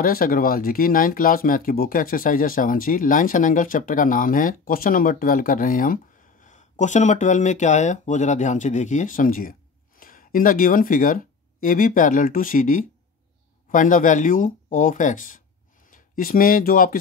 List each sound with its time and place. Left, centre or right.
0.0 s speech: left